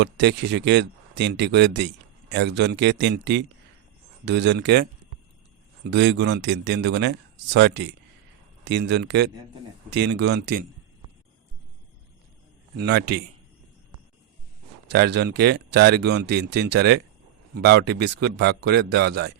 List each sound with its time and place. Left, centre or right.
0.0 s speech: right
12.7 s speech: right
14.9 s speech: right